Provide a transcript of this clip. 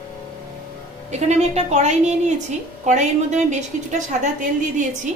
এখানে আমি একটা কড়াই নিয়ে নিয়েছি। কড়াইয়ের মধ্যে আমি বেশ কিছুটা সাদা তেল দিয়ে দিয়েছি।